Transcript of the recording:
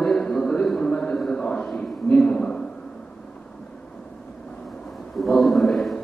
ذكرتهم المادة 23، مين هم؟ ضباط المباحث.